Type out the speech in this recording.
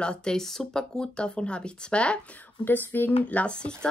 Der ist super gut, davon habe ich zwei und deswegen lasse ich das.